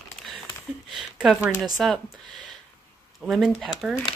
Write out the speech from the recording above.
Covering this up. Lemon pepper.